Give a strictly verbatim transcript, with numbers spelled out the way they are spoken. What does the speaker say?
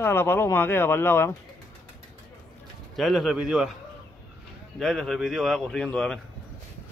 La paloma aquella para el lado, ya. Ya él le repitió, ya. Ya él le repitió, ya corriendo, ya, mira.